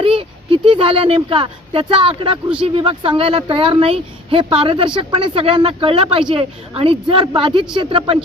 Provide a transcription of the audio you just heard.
किती झाल्या नेमका त्याचा आकडा कृषी विभाग सांगायला तयार नाही. हे पारदर्शकपणे सगळ्यांना कळलं पाहिजे. आणि जर बाधित क्षेत्र